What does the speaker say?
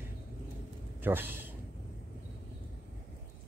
Jos.